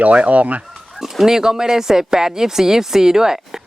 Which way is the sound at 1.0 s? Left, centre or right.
Centre.